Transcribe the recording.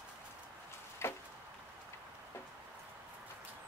(no speech)